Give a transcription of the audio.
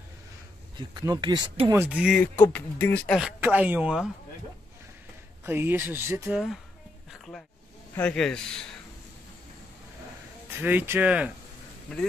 Die knopjes, jongens, die kop ding is echt klein, jongen. Ga je hier zo zitten. Echt klein. Kijk eens. Tweetje. Maar dit